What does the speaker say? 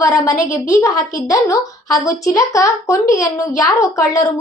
ಅವರ ಮನೆಗೆ ಬೀಗ ಹಾಕಿದ್ದನ್ನು ಹಾಗೂ ಚಿಲಕ ಕೊಂಡಿಯನ್ನು ಯಾರೋ ಕಳ್ಳರು.